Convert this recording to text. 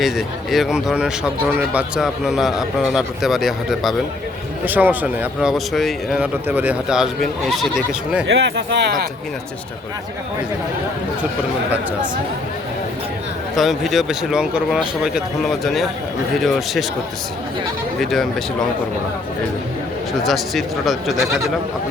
এই যে এরকম ধরনের সব ধরনের বাচ্চা আপনারা নাটোর তেবাড়িয়া হাটে পাবেন। তো সমস্যা নেই, আপনারা অবশ্যই নাটোর তেবাড়িয়া হাটে আসবেন, এসে দেখে শুনে বাচ্চা কেনার চেষ্টা করবেন। এই যে প্রচুর পরিমাণ বাচ্চা আছে। তো আমি ভিডিও বেশি লং করবো না, সবাইকে ধন্যবাদ জানিয়ে আমি ভিডিও শেষ করতেছি। ভিডিও আমি বেশি লং করবো না। এই যে শুধু জাস্ট চিত্রটা একটু দেখা দিলাম।